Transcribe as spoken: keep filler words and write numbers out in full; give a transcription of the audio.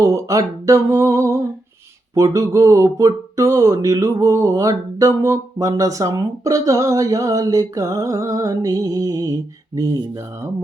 అడ్డమో, పొడుగో పొట్టో నిలువో అడ్డమో మన సంప్రదాయాలే కానీ నీ నామ.